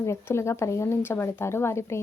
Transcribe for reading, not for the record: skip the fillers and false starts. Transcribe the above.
వ్యక్తులుగా పరిగణించబడతారు. వారి.